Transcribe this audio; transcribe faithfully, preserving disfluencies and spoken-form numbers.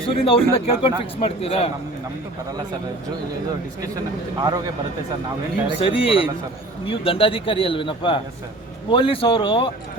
ಮೈಸೂರಿಂದ ಅವರಿಂದ ಕೇಳ್ಕೊಂಡು ಫಿಕ್ಸ್ ಮಾಡ್ತೀರಾ? ನಮ್ ನಮ್ದು ಬರಲ್ಲ ಸರ್. ಇದು ಡಿಸ್ಕಷನ್ ಆರೋಗ್ಯ ಬರುತ್ತೆ ಸರ್, ನಾವೇನು ನೀವು ಸರಿ, ನೀವು ದಂಡಾಧಿಕಾರಿ ಅಲ್ವೇನಪ್ಪ? ಸರ್. ಪೊಲೀಸ್ ಅವರು.